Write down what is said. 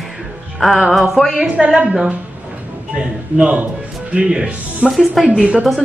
4 years na, love, no? No, 3 years. Mag-stay dito, tapos.